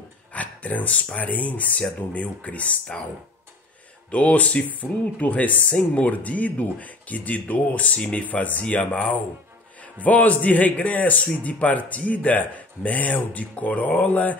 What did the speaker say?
a transparência do meu cristal. Doce fruto recém-mordido que de doce me fazia mal. Voz de regresso e de partida, mel de corola.